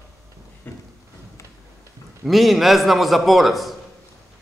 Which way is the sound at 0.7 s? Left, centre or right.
Left.